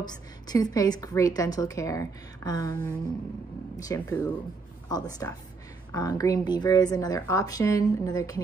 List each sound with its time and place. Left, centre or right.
0.0 s a woman's voice: centre